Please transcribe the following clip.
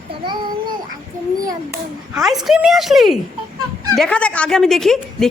Ice cream নিয়ে আসলি? দেখা দেখ, আগে আমি দেখি।